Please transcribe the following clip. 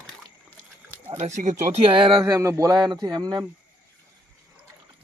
અરે કે ચોથી આયા છે, એમને બોલાયા નથી એમને એમ.